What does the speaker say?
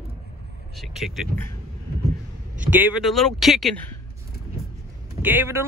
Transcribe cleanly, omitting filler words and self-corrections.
She kicked it. She gave her the little kicking. Gave her the